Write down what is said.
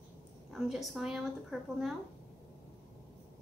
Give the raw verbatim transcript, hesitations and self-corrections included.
I'm just going in with the purple now.